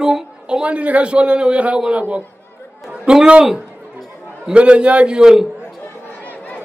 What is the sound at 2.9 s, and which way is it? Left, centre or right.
Chatter, centre.